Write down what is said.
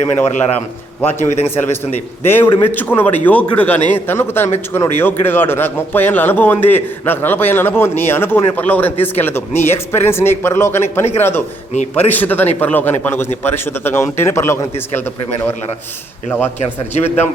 ప్రియమైన వర్లారా, వాక్యం ఈ విధంగా సెలవిస్తుంది, దేవుడు మెచ్చుకున్నవాడు యోగ్యుడు, కానీ తనకు తాను మెచ్చుకున్నవాడు యోగ్యుడు కాడు. నాకు 30 ఏళ్ళ అనుభవం ఉంది, నాకు 40 ఏళ్ళ అనుభవం ఉంది. నీ అనుభవం నీ పరలోకానికి తీసుకెళ్ళదు. నీ ఎక్స్పీరియన్స్ నీకు పరలోకానికి పనికిరాదు. నీ పరిశుద్ధత నీ పరలోకానికి పనికి. నీ పరిశుద్ధతగా ఉంటేనే పరలోకానికి తీసుకెళ్తా. ప్రియమైన వర్లారా, ఇలా వాక్యానుసారం జీవిద్దాం.